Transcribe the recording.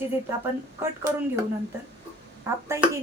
Zip आपण cut करून घेऊ नंतर. आत्ताही.